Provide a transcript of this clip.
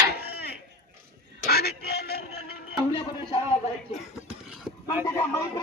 आणि ते लग्न शाळेला जायचे, पण त्याच्या मैत्रिणी.